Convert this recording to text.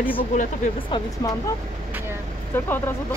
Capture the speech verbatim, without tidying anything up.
W ogóle tobie wystawić mandat? Nie. Tylko od razu do